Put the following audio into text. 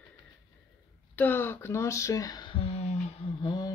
Так, наши. Ага.